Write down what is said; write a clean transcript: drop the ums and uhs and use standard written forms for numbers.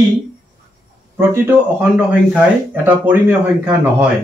প্ৰতিটো অখণ্ড সংখ্যাই এটা পৰিমেয় সংখ্যা নহয়।